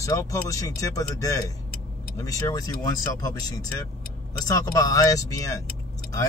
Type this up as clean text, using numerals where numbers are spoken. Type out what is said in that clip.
Self-publishing tip of the day. Let me share with you one self-publishing tip. Let's talk about ISBN.